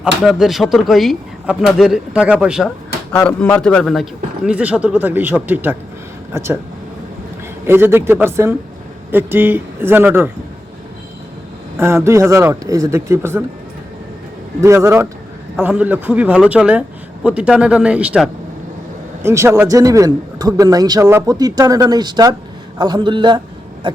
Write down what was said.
আপনাদের সতর্কই আপনাদের টাকা পয়সা আর মারতে পারবে না কেউ, নিজে সতর্ক থাকলেই সব ঠিকঠাক। আচ্ছা, এই যে দেখতে পাচ্ছেন একটি জেনারেটর 2000 ওয়াট, এই যে দেখতেই পাচ্ছেন 2000 ওয়াট, আলহামদুলিল্লাহ খুবই ভালো চলে, প্রতি টানে টানে স্টার্ট। ইনশাল্লাহ যে নেবেন ঠকবেন না ইনশাল্লাহ, প্রতি টানে টানে স্টার্ট আলহামদুলিল্লাহ।